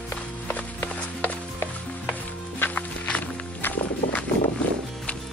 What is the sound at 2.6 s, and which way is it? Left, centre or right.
Music, left.